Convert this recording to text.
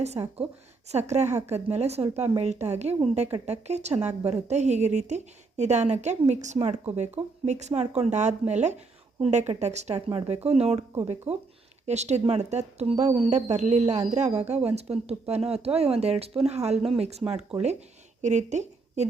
ಸಾಕು. ಸಕ್ಕರೆ ಹಾಕಿದ್ಮೇಲೆ ಸ್ವಲ್ಪ ಮೆಲ್ಟಾಗಿ ಉಂಡೆ ಕಟ್ಟೋಕ್ಕೆ ಚೆನ್ನಾಗಿ ಬರುತ್ತೆ. ಹೀಗೆ ರೀತಿ ನಿಧಾನಕ್ಕೆ ಮಿಕ್ಸ್ ಮಾಡ್ಕೋಬೇಕು. ಮಿಕ್ಸ್ ಮಾಡ್ಕೊಂಡಾದಮೇಲೆ ಉಂಡೆ ಕಟ್ಟೋಕ್ಕೆ ಸ್ಟಾರ್ಟ್ ಮಾಡಬೇಕು. ನೋಡ್ಕೋಬೇಕು ಎಷ್ಟು ಇದು ಮಾಡುತ್ತೆ. ತುಂಬ ಉಂಡೆ ಬರಲಿಲ್ಲ ಅಂದರೆ ಆವಾಗ 1 ಸ್ಪೂನ್ ತುಪ್ಪನೋ ಅಥವಾ 1-2 ಸ್ಪೂನ್ ಹಾಲನ್ನು ಮಿಕ್ಸ್ ಮಾಡ್ಕೊಳ್ಳಿ. ಈ ರೀತಿ.